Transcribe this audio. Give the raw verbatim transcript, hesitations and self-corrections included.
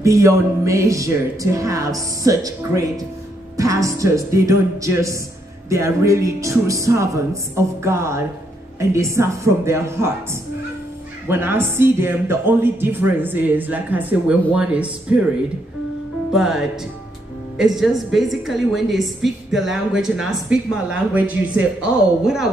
Beyond measure to have such great pastors. They don't just, they are really true servants of God and they serve from their hearts. When I see them, the only difference is, like I said, we're one in spirit, but it's just basically when they speak the language and I speak my language, you say, oh, what are